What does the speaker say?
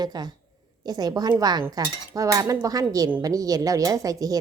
ค่ะ ยายใสบ่ทันว่างค่ะ เพราะว่ามันบ่ทันเย็น บัดนี้เย็นแล้ว เดี๋ยวยายใสสิเฮ็ด